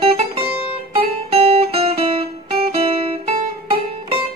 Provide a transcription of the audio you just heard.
(no speech)